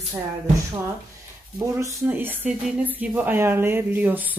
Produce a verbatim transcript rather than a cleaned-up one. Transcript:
Bilgisayarda şu an. Borusunu istediğiniz gibi ayarlayabiliyorsunuz.